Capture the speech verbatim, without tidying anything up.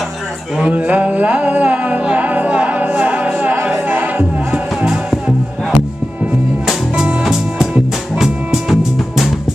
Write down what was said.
Ooh la la la la la la.